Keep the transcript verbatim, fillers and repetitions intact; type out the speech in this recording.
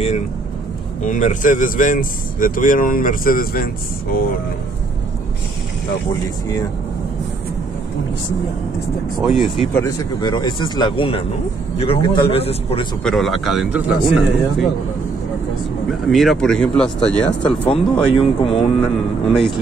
Miren, un Mercedes-Benz. Detuvieron un Mercedes-Benz. Oh, no. La policía. La policía te está Oye, sí, parece que, pero esta es laguna, ¿no? Yo creo que tal vez es por eso, pero acá adentro es laguna, Ah, sí, ¿no? Sí. allá es laguna, pero acá es mar. Mira, por ejemplo, hasta allá, hasta el fondo, hay un como una, una islita.